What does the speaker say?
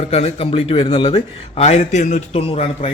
വർക്കാണ് കംപ്ലീറ്റ് വരുന്നുള്ളത്. 1890 ആണ് പ്രൈസ്.